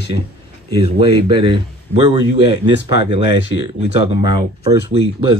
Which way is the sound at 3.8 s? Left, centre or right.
Centre.